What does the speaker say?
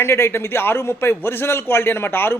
Branded item ఇది. 630 original quality అనమాట. 6.